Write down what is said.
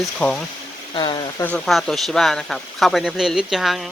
ของ เครื่องซักผ้าโตชิบ้านะครับ เข้าไปใน playlist จะหา